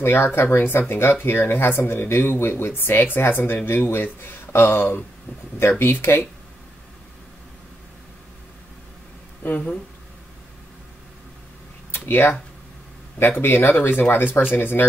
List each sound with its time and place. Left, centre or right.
0.0 s speech: left
9.4 s speech: left
11.9 s speech: left